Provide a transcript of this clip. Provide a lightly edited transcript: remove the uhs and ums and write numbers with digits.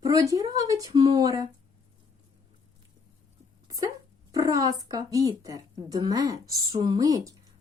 Продіравить море. Це праска. Вітер дме, шумить.